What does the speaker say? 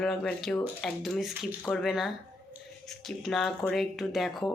লাগবে। আর কেউ একদমই স্কিপ করবে না, স্কিপ না করে একটু দেখো।